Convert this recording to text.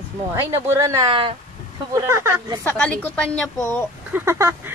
Mo. Ay, nabura na. Nabura na kanina. Sa kalikutan niya po.